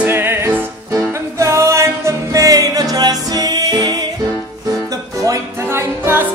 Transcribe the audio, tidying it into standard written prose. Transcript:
And though I'm the main addressee, the point that I must